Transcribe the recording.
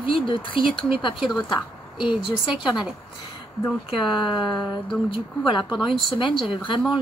De trier tous mes papiers de retard. Et Dieu sait qu'il y en avait. Donc du coup, voilà, pendant une semaine, j'avais vraiment